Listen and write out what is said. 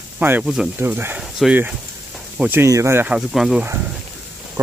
那也不准，对不对？所以我建议大家还是关注。